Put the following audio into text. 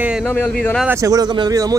No me olvido nada, seguro que me olvido mucho.